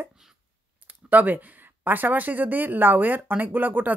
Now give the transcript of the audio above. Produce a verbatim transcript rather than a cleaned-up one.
তবে পাশাপাশি যদি লাউয়ের অনেকগুলো গোটা